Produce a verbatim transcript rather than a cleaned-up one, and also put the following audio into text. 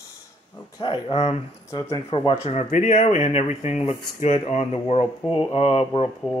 Okay, um, so thanks for watching our video, and everything looks good on the Whirlpool. Uh, Whirlpool.